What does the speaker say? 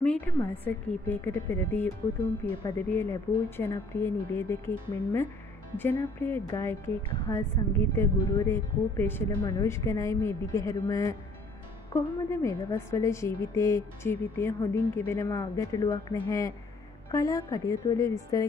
මීට මාස කිහිපයකට පෙරදී උතුම් පිය පදවිය ලැබූ ජනප්‍රිය නිවේදකයෙක් මෙන්ම ජනප්‍රිය ගායකයෙක් හා සංගීත ගුරුවරයෙක් වූ පේෂල මනෝජ් ගැනයි මේ දිගහැරුම. කොහොමද මේ දවස්වල ජීවිතේ? ජීවිතය හොඳින් ගෙවෙනවා, ගැටලුවක් නැහැ. කලා කටයුතු වල විස්තර.